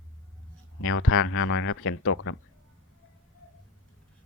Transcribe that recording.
แนวทางฮานอยนะครับ เขียนตกครับ